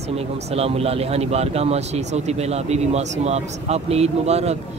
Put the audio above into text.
સલામુલ્લાહ અલૈહાની બારગાહમાં છે. સૌથી પહેલાં બીબી માસુમા, આપને ઈદ મુબારક.